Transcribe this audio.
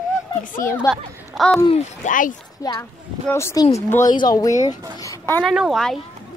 You can see him, but yeah, girls think boys are weird, and I know why.